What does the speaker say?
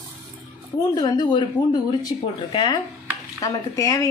பூண்டு வந்து ஒரு பூண்டு உரிச்சி போட்டிருக்கேன். நமக்கு தேவை.